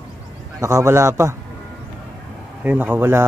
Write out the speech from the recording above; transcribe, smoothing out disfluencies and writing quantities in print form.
Nakawala pa. Ayun, nakawala.